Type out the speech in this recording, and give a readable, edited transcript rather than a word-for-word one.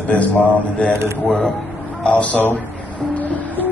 The best mom and dad in the world. Also,